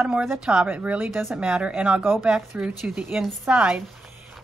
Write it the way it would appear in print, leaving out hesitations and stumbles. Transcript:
Or the top, it really doesn't matter, and I'll go back through to the inside.